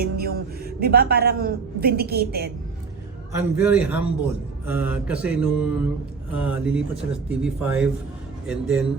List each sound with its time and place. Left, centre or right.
0.0 s a man's voice: right
3.6 s mantra: centre